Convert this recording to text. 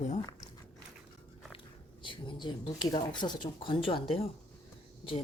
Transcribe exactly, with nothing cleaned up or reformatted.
지금 이제 물기가 없어서 좀 건조한데요. 이제.